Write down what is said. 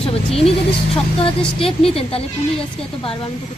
বলছি, ইনি যদি শক্ত হাতে স্টেপ নিতেন তাহলে পুলিশ আজকে এত বারবার।